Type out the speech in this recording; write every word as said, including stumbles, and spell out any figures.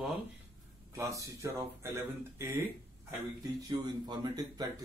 All class teacher of eleventh A. I will teach you informatics practice.